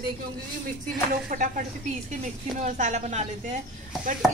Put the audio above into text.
देखे होंगे कि मिक्सी में लोग फटाफट से पीस के मिक्सी में मसाला बना लेते हैं, बट।